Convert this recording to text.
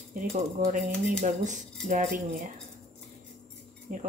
Jadi kalau goreng ini bagus garing ya. Ini kalau